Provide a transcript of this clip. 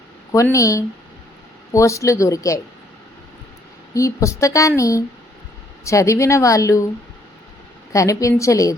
కొన్ని పోస్టులు దొరికాయి. ఈ పుస్తకాన్ని చదివిన వాళ్ళు కనిపించలేదు.